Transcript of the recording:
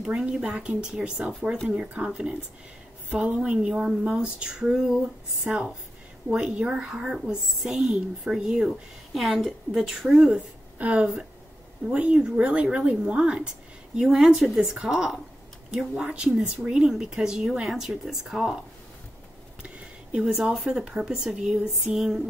Bring you back into your self-worth and your confidence, following your most true self, what your heart was saying for you, and the truth of what you really, really want. You answered this call. You're watching this reading because you answered this call. It was all for the purpose of you seeing